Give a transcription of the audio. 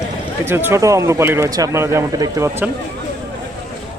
কিছু ছোট আম্রপালি রয়েছে, আপনারা যেমনটি দেখতে পাচ্ছেন।